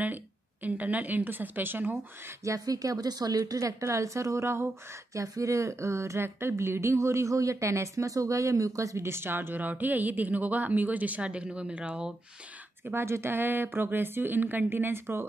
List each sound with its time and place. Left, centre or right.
0.0 s a woman's voice: right
2.4 s a woman's voice: right
3.6 s a woman's voice: right
5.1 s a woman's voice: right
12.9 s a woman's voice: right